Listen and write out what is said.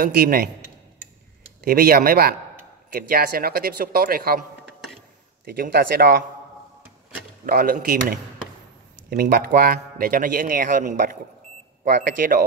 Lưỡng kim này. Thì bây giờ mấy bạn kiểm tra xem nó có tiếp xúc tốt hay không. Thì chúng ta sẽ đo lưỡng kim này. Thì mình bật qua để cho nó dễ nghe hơn, mình bật qua cái chế độ.